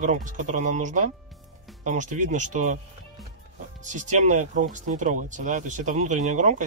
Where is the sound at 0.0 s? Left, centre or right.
Right.